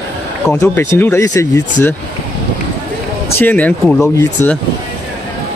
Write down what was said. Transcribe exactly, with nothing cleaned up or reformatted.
广州北新路的一些遗址，千年古楼遗址。